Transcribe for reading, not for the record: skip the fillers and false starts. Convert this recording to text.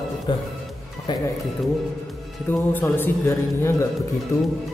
Udah pakai kayak gitu, itu solusi biar ininya nggak begitu.